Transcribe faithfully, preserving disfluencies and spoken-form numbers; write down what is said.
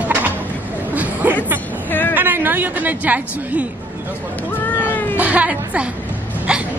And I know you're gonna judge me. Why? But.